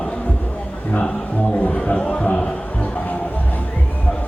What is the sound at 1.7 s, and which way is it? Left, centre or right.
Music, left.